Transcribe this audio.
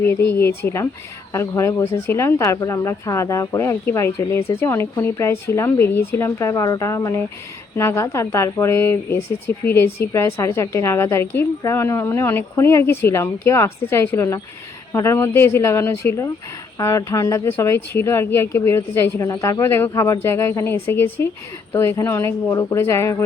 বিয়েতেই গিয়েছিলাম, তার ঘরে বসেছিলাম। তারপর আমরা খাওয়া দাওয়া করে আর কি বাড়ি চলে এসেছি। অনেকক্ষণই প্রায় ছিলাম, বেরিয়েছিলাম প্রায় 12টা মানে নাগাদ, আর তারপরে এসেছি, ফিরেছি প্রায় 4:30 নাগাদ আর কি। প্রায় মানে অনেকক্ষণই আর কি ছিলাম, কেউ আসতে চাইছিল না। ঘরটার মধ্যে এসি লাগানো ছিল আর ঠান্ডাতে সবাই ছিল আর কি, আর কেউ বেরোতে চাইছিল না। তারপরে দেখো খাবার জায়গা এখানে এসে গেছি। তো এখানে অনেক বড় করে জায়গা করে।